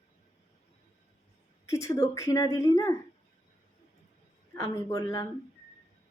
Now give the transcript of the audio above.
কিছু দক্ষিণা দিলি না? আমি বললাম,